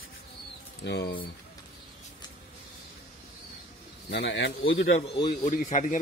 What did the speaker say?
ও না না, ওই দুটার ওই কি শার্টিং এর।